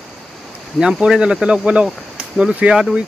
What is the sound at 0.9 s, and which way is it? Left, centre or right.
Speech, centre.